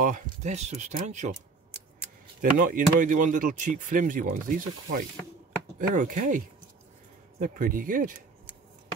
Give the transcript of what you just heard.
They're substantial. They're not, you know, the one little cheap flimsy ones. These are quite, they're okay. They're pretty good.